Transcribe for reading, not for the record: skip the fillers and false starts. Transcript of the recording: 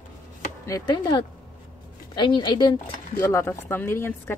And it turned out, I mean, I didn't do a lot of thumbnailing and sketching.